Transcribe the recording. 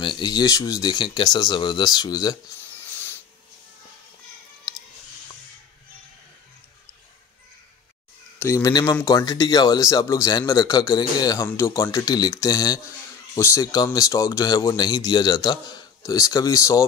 ये शूज़ देखें कैसा ज़बरदस्त शूज़ है। तो ये मिनिमम क्वांटिटी के हवाले से आप लोग जहन में रखा करें कि हम जो क्वांटिटी लिखते हैं उससे कम स्टॉक जो है वो नहीं दिया जाता। तो इसका भी 100